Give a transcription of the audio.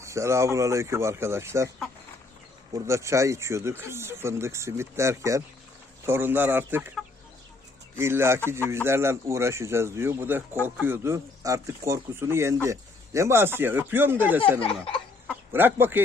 Selamun aleyküm arkadaşlar. Burada çay içiyorduk. Fındık simit derken torunlar artık illaki civcivlerle uğraşacağız diyor. Bu da korkuyordu. Artık korkusunu yendi. Değil mi Asya? Öpüyor mu dede sen ona? Bırak bakayım.